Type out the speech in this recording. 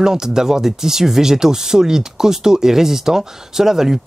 Plante d'avoir des tissus végétaux solides, costauds et résistants, cela va lui